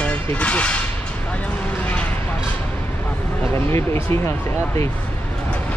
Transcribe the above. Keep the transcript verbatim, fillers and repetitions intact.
Sige po. Taga Nueva Ecija si ate.